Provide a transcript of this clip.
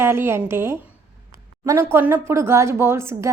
అంటే మనం కొన్నప్పుడు గాజు బౌల్స్.